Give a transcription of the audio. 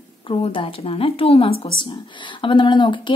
Prove that എന്നാണ്. 2 marks question ആണ്. അപ്പം നമ്മൾ നോക്കിക്കേ.